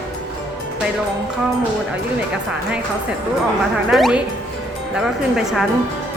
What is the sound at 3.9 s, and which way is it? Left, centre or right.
Music, centre.